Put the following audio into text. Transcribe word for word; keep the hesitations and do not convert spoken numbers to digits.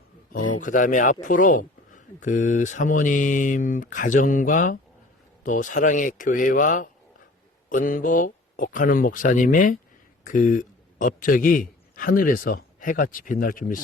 어, 그 다음에 앞으로 그 사모님 가정과 또 사랑의 교회와 은보 옥한흠 목사님의 그 업적이 하늘에서 해같이 빛날 줄 믿습니다.